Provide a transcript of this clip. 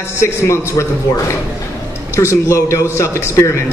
6 months worth of work. Through some low-dose self-experiments.